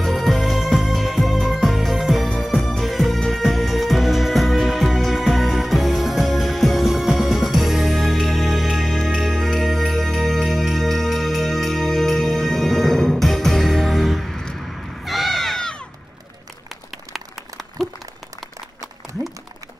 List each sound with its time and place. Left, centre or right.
0.0 s music: centre
2.2 s music: centre
17.1 s a sound: centre